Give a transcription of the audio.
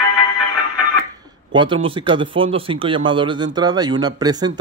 4 músicas de fondo, 5 llamadores de entrada y una presentación.